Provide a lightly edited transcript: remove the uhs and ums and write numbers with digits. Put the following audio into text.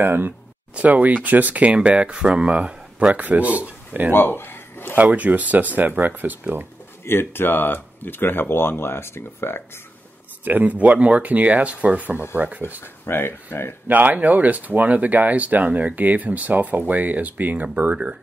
So we just came back from breakfast. Whoa. And Whoa. How would you assess that breakfast, Bill? It's going to have long-lasting effects. And what more can you ask for from a breakfast? Right, right. Now, I noticed one of the guys down there gave himself away as being a birder.